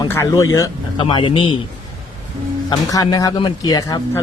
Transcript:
บางคันรั่วเยอะก็มาอย่างนี่ สำคัญนะครับน้ำมันเกียร์ครับถ้า